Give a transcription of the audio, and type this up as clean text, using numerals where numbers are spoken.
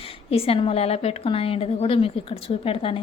ఈశాన్య మూల ఎలా పెట్టుకున్నాను ఏంటిది కూడా మీకు ఇక్కడ చూపెడతాను.